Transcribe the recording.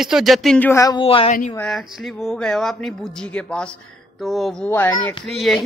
तो जतिन जो है वो आया नहीं हुआ है एक्चुअली, वो गया हुआ अपनी बूजी के पास, तो वो आया नहीं एक्चुअली।